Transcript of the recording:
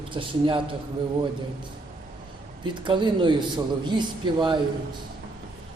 Пташеняток виводять, під калиною солов'ї співають.